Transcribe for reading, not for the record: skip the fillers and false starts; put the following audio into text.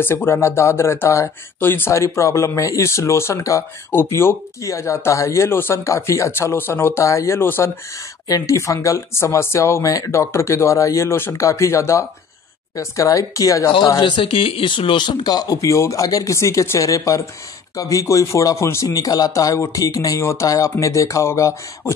से पुराना दाद रहता है, तो इन सारी प्रॉब्लम में इस लोशन का उपयोग किया जाता है। ये लोशन काफ़ी अच्छा लोशन होता है। ये lotion anti fungal समस्याओं में डॉक्टर के द्वारा ये लोशन काफ़ी ज़्यादा प्रेस्क्राइब किया जाता है। जैसे कि इस लोशन का उपयोग अगर किसी के चेहरे पर कभी कोई फोड़ा फुंसी निकल आता है, वो ठीक नहीं होता है, आपने देखा होगा वो।